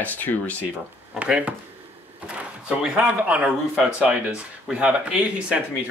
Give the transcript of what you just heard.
S2 receiver, okay? So what we have on our roof outside is we have an 80 centimeter